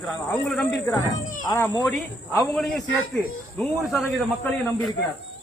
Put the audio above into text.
அவங்கள நம்பி இருக்கிறாங்க. ஆனா மோடி அவங்களையும் சேர்த்து 100% மக்களையும் நம்பி இருக்கிறார்.